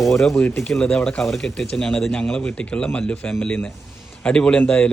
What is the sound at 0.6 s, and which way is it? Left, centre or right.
A man's voice, centre.